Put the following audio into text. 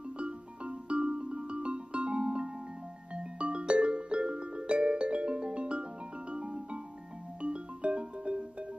(no speech)